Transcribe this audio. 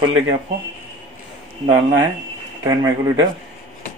लेके आपको डालना है 10 माइक्रोलीटर।